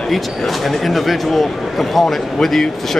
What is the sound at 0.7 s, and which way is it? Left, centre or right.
Speech, centre.